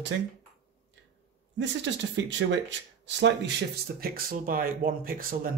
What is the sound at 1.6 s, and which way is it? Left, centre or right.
Speech, right.